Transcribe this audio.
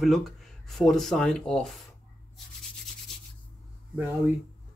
A look for the sign of, where are we?